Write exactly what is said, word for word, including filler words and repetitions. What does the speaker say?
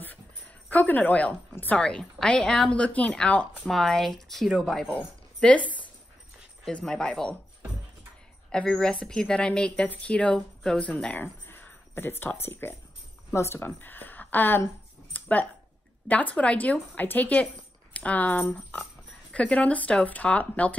Coconut oil. I'm sorry. I am looking out my keto Bible. This is my Bible. Every recipe that I make that's keto goes in there, but it's top secret. Most of them. Um, but that's what I do. I take it, um, cook it on the stove top, melt